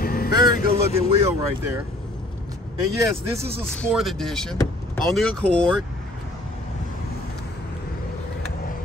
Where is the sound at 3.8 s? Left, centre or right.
Centre.